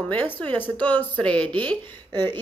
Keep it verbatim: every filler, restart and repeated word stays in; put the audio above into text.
Meso i da se to sredi. E,